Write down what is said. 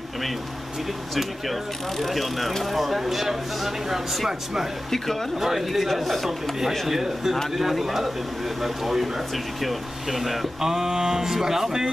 I mean, Suji, kill him. Kill him now. Smack, smack. He could, or he could just actually not do anything. Suji, kill him. Kill him now. Battle phase.